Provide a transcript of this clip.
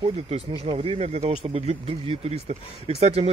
То есть нужно время для того, чтобы другие туристы. И, кстати, мы